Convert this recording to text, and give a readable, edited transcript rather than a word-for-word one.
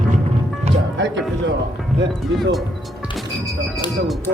자, 밝게 표정. 네, 미소. 자, 활짝 웃고.